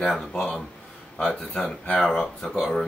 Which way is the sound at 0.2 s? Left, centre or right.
Centre.